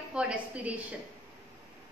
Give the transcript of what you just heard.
For respiration.